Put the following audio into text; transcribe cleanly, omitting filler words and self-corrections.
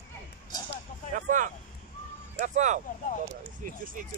Rafał! Rafał! Dobra, już nic, już nic.